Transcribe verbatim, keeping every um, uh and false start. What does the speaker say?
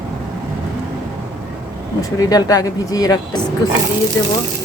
মুসুরি ডালটা আগে ভিজিয়ে রাখতে কুচি দিয়ে দেবো।